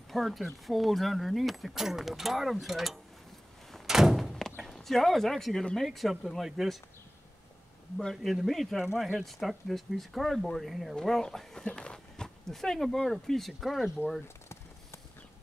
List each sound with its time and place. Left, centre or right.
0.1 s speech: centre
3.8 s thunk: centre
4.6 s speech: centre
8.0 s speech: centre
14.2 s a sound: left